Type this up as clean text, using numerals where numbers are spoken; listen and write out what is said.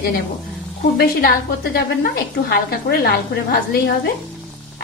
নেব। খুব বেশি লাল করতে যাবেন না, একটু হালকা করে লাল করে ভাজলেই হবে।